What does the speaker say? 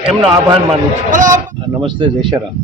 એમનો આભાર માનું છું. નમસ્તે, જય શ્રી રામ.